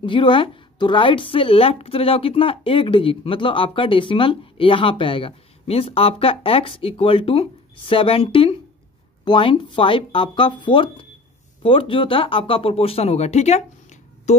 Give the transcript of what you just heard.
0 है तो राइट से लेफ्ट की तरफ जाओ कितना, एक डिजिट, मतलब आपका डेसिमल यहाँ पे आएगा। मीन्स आपका x equal to 17.5 आपका फोर्थ जो होता है आपका प्रोपोर्शन होगा, ठीक है। तो।